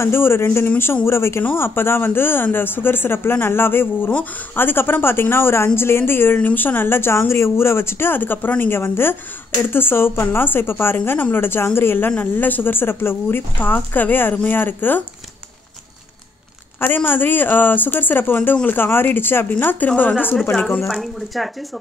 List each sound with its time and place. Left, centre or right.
0.0 s speech: left
16.8 s a woman's voice: left
20.9 s speech: centre